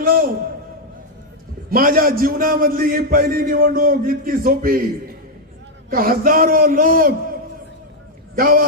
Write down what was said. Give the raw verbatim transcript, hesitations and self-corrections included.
माझ्या जीवनामधली ही पहिली निवडणूक इतकी सोपी का हजारो लोक गावा.